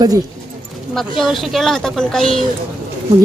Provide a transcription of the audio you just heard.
कधी? मागच्या वर्षी केला होता, पण काही. मग.